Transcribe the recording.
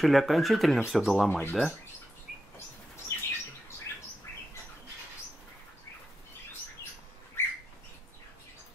Решили окончательно все доломать, да?